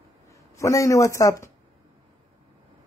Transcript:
Fonai neWhatsApp.